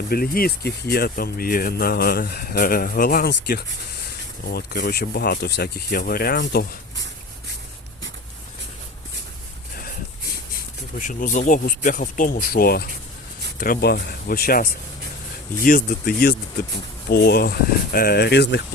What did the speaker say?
Бельгійських є, там є на голландських. От, коротше, багато всяких є варіантів. Коротше, ну, залог успіху в тому, що треба весь час їздити, їздити по різних.